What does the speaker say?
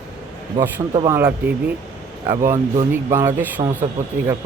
বসন্ত Bangla TV এবং দৈনিক বাংলাদেশ সমাচার পত্রিকার।